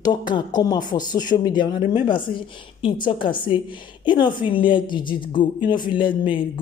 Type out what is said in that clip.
Talk am come out for social media. Una remember say he talk am say he no fit let Judith go, he no fit let May go.